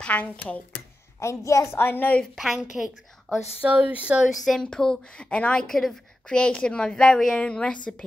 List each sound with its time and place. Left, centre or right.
0.0 s a woman's voice: left
1.2 s a woman's voice: left
1.8 s a woman's voice: left
2.3 s a woman's voice: centre
3.6 s speech: right
4.5 s a woman's voice: centre
5.7 s a woman's voice: centre
6.2 s a woman's voice: left
7.3 s a woman's voice: left